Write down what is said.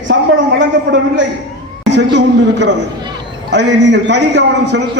சம்பளம் வழங்கப்படவில்லை, சென்று கொண்டிருக்கிறது. அதில் நீங்கள் தனி கவனம் செலுத்த.